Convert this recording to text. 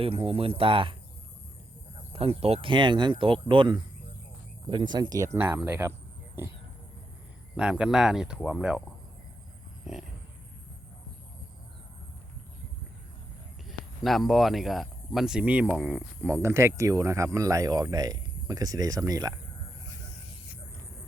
ลืมหูมืนตา ทั้งตกแห้งทั้งตกด้น เบิ่งสังเกตน้ำเลยครับนี่ น้ำกันหน้านี่ถ่วมแล้ว นี่ น้ำบ่อนี่ก็มันสิมีหม่องกันแทกกิวนะครับ มันไหลออกได้ มันก็สิได้ส่ำนี้ล่ะ